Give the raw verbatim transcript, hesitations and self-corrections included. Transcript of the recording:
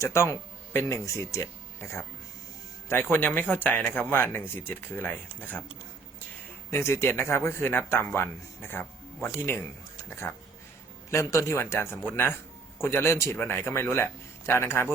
จะต้องเป็น หนึ่งสี่เจ็ด นะครับ หลายคนยังไม่เข้าใจนะครับว่า หนึ่งสี่เจ็ด คืออะไรนะครับ หนึ่งสี่เจ็ด นะครับก็คือนับตามวันนะครับ วันที่หนึ่งนะครับ เริ่มต้นที่วันจันทร์สมมตินะ คุณจะเริ่มฉีดวันไหนก็ไม่รู้แหละจันทร์อังคารพุธ